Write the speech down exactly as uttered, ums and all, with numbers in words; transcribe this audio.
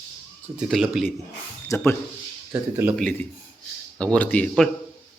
तिथं लपली ती, जा पळ, जा तिथं लपली ती, वरती आहे, पळ.